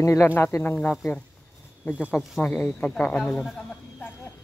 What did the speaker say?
Binilan natin ng napir. Medyo pagka ano lang.